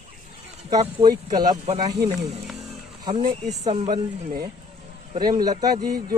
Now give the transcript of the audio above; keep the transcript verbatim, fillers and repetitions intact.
का कोई क्लब बना ही नहीं है। हमने इस संबंध में प्रेमलता जी जो।